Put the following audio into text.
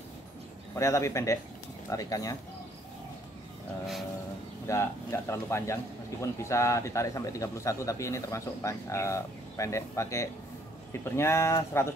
Korea tapi pendek tarikannya, nggak terlalu panjang, meskipun bisa ditarik sampai 31, tapi ini termasuk pendek. Pakai fibernya 100.